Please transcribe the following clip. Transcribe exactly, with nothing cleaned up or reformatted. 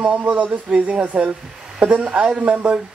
Mom was always praising herself. But then I remembered.